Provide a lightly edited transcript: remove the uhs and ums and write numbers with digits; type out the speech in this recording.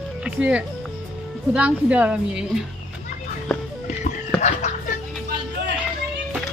ꯑꯁꯤ ꯈꯨꯗꯥꯡ ꯈꯤꯗꯔꯝꯃꯤ ꯑꯩ꯫